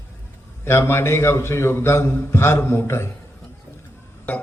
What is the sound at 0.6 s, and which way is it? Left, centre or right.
A man's voice, left.